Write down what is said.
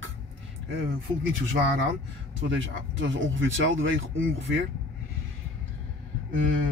Voelt niet zo zwaar aan. Terwijl het was ongeveer hetzelfde wegen ongeveer.